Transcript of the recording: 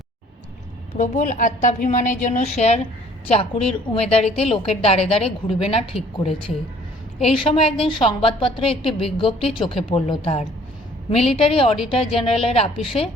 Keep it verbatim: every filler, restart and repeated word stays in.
প্রবল আত্মাভিমানের জন্য সে আর চাকুরির উমেদারিতে লোকের দ্বারে দ্বারে ঘুরবে না ঠিক করেছে। এই সময় একদিন সংবাদপত্রে একটি বিজ্ঞপ্তি চোখে পড়ল তার। মিলিটারি অডিটর জেনারেলের আপিসে।